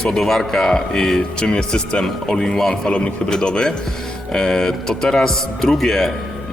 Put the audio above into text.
Ładowarka i czym jest system All-in-One falownik hybrydowy, to teraz drugie